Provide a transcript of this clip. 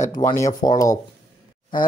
at 1 year follow-up.